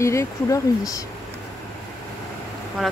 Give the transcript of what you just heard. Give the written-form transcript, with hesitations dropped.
Il est couleur unie. Voilà.